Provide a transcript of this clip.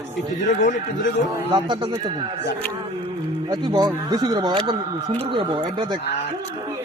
একটু দূরে গোল, একটু দূরে গোল। যাত্রাটা যেতে কোন তুই বেশি করে বল, একবার সুন্দর করে বল, এটা দেখ।